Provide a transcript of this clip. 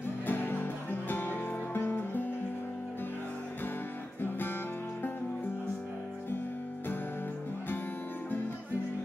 (no speech)